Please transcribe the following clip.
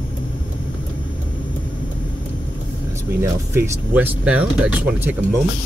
As we now face westbound, I just want to take a moment.